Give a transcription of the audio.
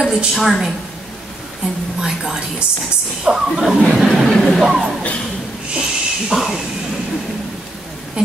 Charming. And my God, he is sexy. And